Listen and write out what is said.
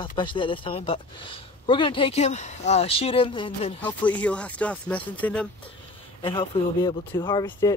Especially at this time. But we're going to take him, shoot him, and then hopefully he'll still have some essence in him, and hopefully we'll be able to harvest it.